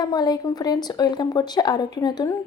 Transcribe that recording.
আসসালামু আলাইকুম friends, welcome করছি আরও একটি নতুন।